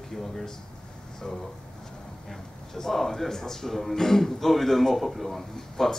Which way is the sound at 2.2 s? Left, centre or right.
Centre.